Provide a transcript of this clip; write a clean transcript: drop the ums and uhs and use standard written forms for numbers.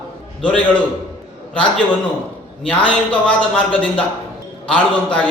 ದೊರೆಗಳು ರಾಜ್ಯವನ್ನು ನ್ಯಾಯಯುತವಾದ ಮಾರ್ಗದಿಂದ ಆಳುವಂತಾಗಿ.